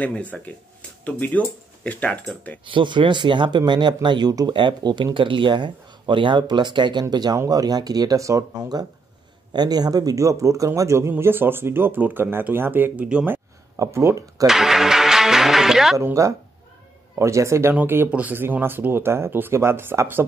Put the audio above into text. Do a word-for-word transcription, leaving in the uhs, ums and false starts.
मिल सके। तो video start करते हैं। सो फ्रेंड्स, यहाँ पे मैंने अपना YouTube app open कर लिया है और यहाँ पे प्लस के आइकन पे जाऊंगा और यहाँ create a short आऊँगा एंड यहाँ पे वीडियो अपलोड करूंगा, जो भी मुझे shorts video upload करना है। तो यहाँ पे एक वीडियो मैं अपलोड कर देता हूँ। तो यहाँ पे डन करूंगा और जैसे ही डन होकर ये प्रोसेसिंग होना शुरू होता है तो उसके बाद आप सब।